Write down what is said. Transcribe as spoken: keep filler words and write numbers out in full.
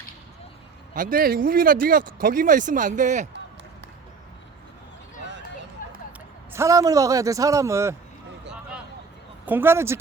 안 돼. 우빈아, 네가 거기만 있으면 안 돼. 사람을 막아야 돼, 사람을. 공간을 지켜.